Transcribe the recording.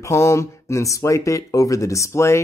Palm and then swipe it over the display.